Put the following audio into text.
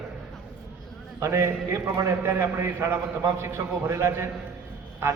અને એ પ્રમાણે અત્યારે આપણે એ શાળામાં તમામ શિક્ષકો ભરેલા છે.